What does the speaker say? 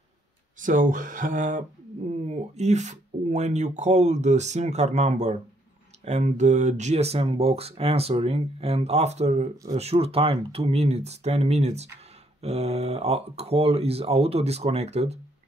So if when you call the SIM card number and the GSM box answering, and after a short time, 2 minutes, 10 minutes, call is auto disconnected.